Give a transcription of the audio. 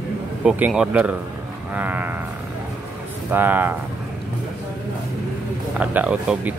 Booking order. Nah, sebentar. Ada Autobit.